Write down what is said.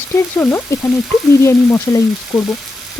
টেস্টের জন্য এখানে একটু বিরিয়ানি মশলা ইউজ করব।